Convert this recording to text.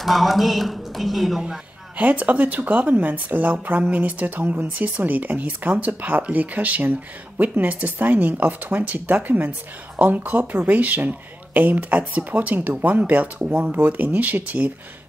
Heads of the two governments, Lao Prime Minister Thongloun Sisoulith and his counterpart Li Keqiang, witnessed the signing of 20 documents on cooperation aimed at supporting the One Belt, One Road initiative.